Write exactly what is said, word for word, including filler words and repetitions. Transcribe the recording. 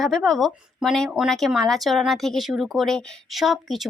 ভাবে পাবো, মানে ওনাকে মালা চড়ানো থেকে শুরু করে সব কিছু।